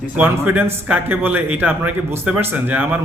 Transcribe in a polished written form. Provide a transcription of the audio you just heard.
confidence কাকে বলে এটা আপনারা কি বুঝতে পারছেন যে আমার